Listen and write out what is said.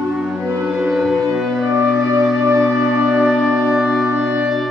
(no speech)